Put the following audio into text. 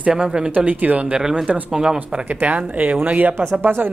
Sistema de enfriamiento líquido donde realmente nos pongamos para que te dan una guía paso a paso.